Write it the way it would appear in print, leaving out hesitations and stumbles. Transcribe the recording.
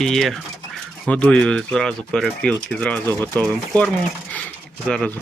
Є. Годую зразу перепілки зразу готовим кормом. Зараз.